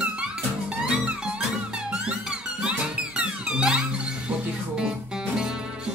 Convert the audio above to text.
Potichu.